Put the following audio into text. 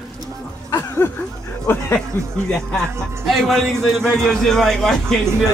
Hey, why niggas in the back of your shit like, why can't you?